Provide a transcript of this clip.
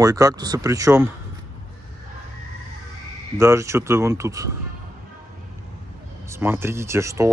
Ой, кактусы, причем даже что-то вон тут. Смотрите, что.